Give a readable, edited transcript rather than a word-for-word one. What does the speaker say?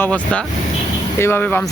অবস্থা। এইভাবে।